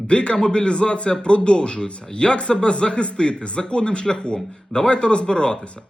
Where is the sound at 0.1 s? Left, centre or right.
Left.